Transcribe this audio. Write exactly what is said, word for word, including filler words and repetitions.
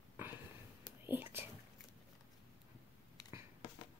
Wait.